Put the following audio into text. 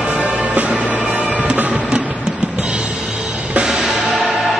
No.